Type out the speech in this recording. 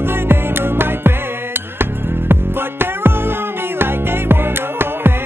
The name of my band, but they're all on me like they wanna hold hands.